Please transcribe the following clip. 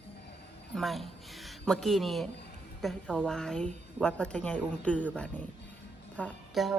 ใหม่ เมื่อกี้นี้ได้ถวายวัดพระเจ้าใหญ่องค์ตือบัดนี้ พระเจ้า